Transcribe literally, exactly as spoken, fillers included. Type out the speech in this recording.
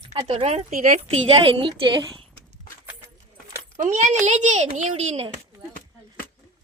આ તો રડતી રડતી જાય નીચે. મમ્મી, આને લેજે નીવડીને.